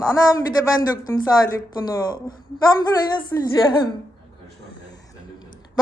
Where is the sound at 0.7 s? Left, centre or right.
Centre.